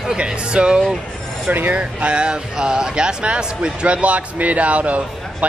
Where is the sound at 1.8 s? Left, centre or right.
Right.